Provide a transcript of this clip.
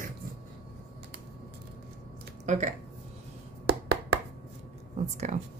Okay. Let's go.